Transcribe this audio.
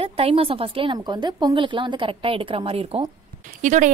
தை மாதம் ஃபர்ஸ்ட்லேயே நமக்கு வந்து பொங்கலுக்குலாம் வந்து கரெக்டாக எடுக்கிற மாதிரி இருக்கும். இதோட.